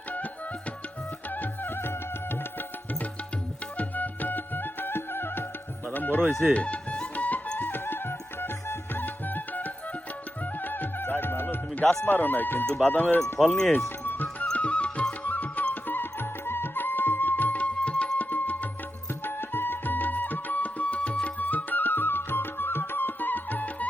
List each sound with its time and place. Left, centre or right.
1.3 s music: left
3.8 s music: left
5.9 s chicken: left
6.5 s music: left
7.6 s music: left
9.0 s music: left
11.7 s music: left
12.0 s speech: left
13.4 s speech: centre
13.8 s music: left
14.5 s music: left
15.2 s music: left
19.2 s music: left